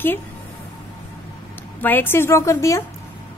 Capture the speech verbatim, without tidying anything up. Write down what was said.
Y axis draw कर दिया।